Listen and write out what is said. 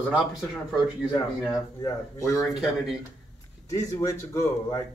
Was an on-precision approach using VNAV. Yeah. We were in Kennedy. This is the way to go. Like,